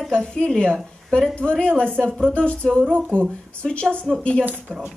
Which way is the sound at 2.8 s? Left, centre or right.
Right.